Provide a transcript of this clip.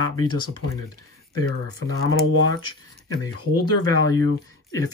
Not be disappointed. They are a phenomenal watch and they hold their value if